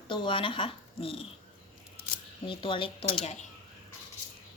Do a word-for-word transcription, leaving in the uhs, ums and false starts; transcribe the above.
ตัวนะคะ นี่ มีตัวเล็กตัวใหญ่